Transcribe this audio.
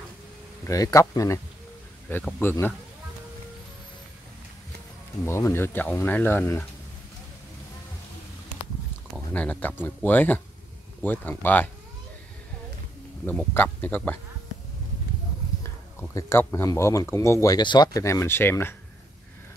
Rễ cóc nha nè, rễ cóc gừng á. Bữa mình vô chậu nãy lên nè. Còn cái này là cặp nguyệt quế ha, quế tàn bay, được một cặp nha các bạn. Còn cái cốc này hôm bữa mình cũng có quay cái short cho anh em mình xem nè.